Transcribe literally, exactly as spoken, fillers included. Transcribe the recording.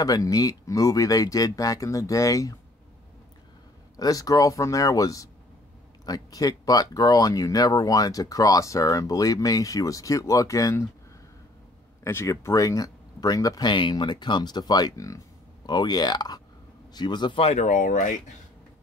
Of a neat movie they did back in the day. This girl from there was a kick-butt girl, and you never wanted to cross her. And believe me, she was cute looking, and she could bring, bring the pain when it comes to fighting. Oh yeah, she was a fighter, all right.